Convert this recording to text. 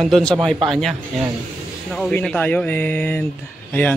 Nandun sa mga paa niya. Ayan. Nakauwi na tayo and ayan.